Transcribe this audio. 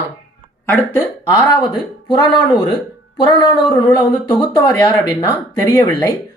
அடுத்து ஆறாவது புறநானூறு. புறநானூறு நூலை வந்து தொகுத்தவர் யார் அப்படின்னா தெரியவில்லை.